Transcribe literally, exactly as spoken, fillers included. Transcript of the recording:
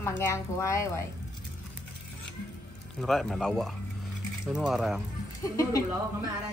Manggang kuai wai. Ngerai main lawak. Ini orang. Dulu dulu kami.